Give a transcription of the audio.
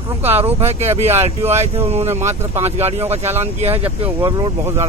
का आरोप है कि अभी आरटीओ आए थे, उन्होंने मात्र 5 गाड़ियों का चालान किया है, जबकि ओवरलोड बहुत ज्यादा।